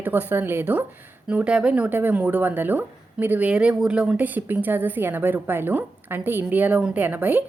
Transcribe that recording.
వస్తుందని లేదు. 150 150 300. మీరు వేరే ఊర్లో ఉంటే షిప్పింగ్ ఛార్జెస్ 80 రూపాయలు, అంటే ఇండియాలో ఉంటే 80.